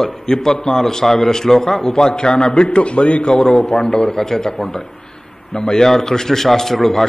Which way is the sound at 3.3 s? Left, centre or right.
Centre.